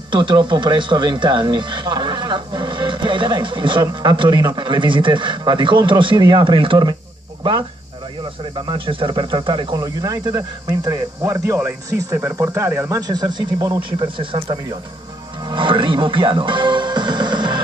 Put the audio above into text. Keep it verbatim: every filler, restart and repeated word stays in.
Troppo presto a vent'anni. A torino per le visite, ma di contro si riapre il tormento Pogba. Raiola sarebbe a Manchester per trattare con lo United, mentre Guardiola insiste per portare al Manchester City Bonucci per sessanta milioni. Primo piano.